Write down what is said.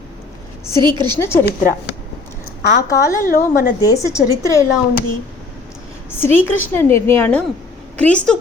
శ్రీకృష్ణ చరిత్ర. ఆ కాలంలో మన దేశ చరిత్ర ఎలా ఉంది? శ్రీకృష్ణ నిర్యాణం క్రీస్తు.